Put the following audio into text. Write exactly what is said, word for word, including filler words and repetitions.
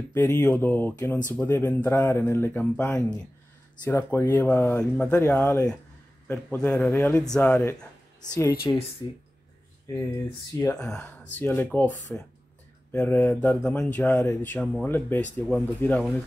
Periodo che non si poteva entrare nelle campagne, si raccoglieva il materiale per poter realizzare sia i cesti eh, sia, sia le coffe per dar da mangiare, diciamo, alle bestie quando tiravano il